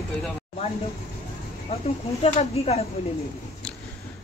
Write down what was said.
बांध दो। और तुम खूंटा सब्जी काहे खोले ले?